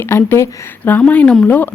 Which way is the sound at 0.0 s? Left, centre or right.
Left.